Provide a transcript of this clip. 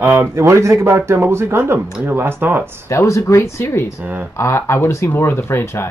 What did you think about Mobile Suit Gundam? What are your last thoughts? That was a great series. Yeah. I want to see more of the franchise.